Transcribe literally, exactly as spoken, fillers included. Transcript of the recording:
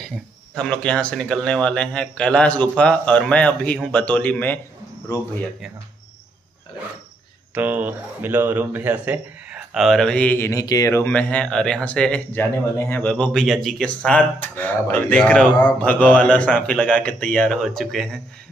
हम लोग यहाँ से निकलने वाले हैं कैलाश गुफा और मैं अभी हूँ बतौली में रूप भैया के यहाँ। तो मिलो रूप भैया से, और अभी इन्हीं के रूम में है और यहाँ से जाने वाले हैं वैभव भैया जी के साथ। अब देख रहे हो भगवा वाला सांफी लगा के तैयार हो चुके हैं।